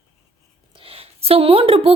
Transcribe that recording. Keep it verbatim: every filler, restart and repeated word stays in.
So மூன்று பூ.